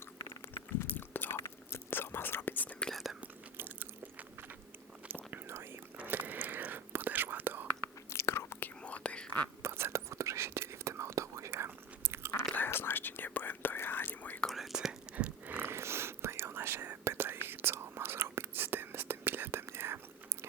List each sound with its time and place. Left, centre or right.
0.5 s chewing: left
1.4 s whispering: left
3.2 s biting: right
5.3 s whispering: right
8.1 s chewing: left
8.8 s whispering: centre
9.6 s whispering: right
12.5 s whispering: left
14.4 s whispering: centre
15.1 s whispering: centre